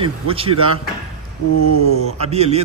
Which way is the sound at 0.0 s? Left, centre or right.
Centre.